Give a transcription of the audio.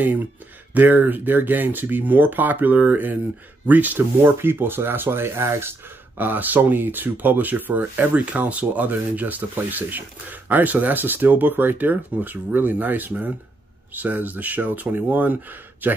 Their game to be more popular and reach to more people. So that's why they asked Sony to publish it for every console other than just the PlayStation. All right, so that's the steelbook right there. Looks really nice, man. Says the show 21, Jak.